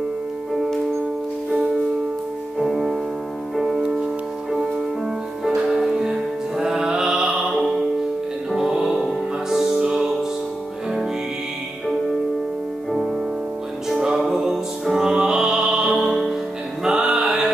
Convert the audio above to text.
When I am down and oh my soul so weary, when troubles come and my